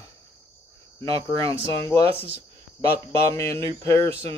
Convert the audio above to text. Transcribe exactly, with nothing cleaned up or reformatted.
Knockaround sunglasses. About to buy me a new pair soon.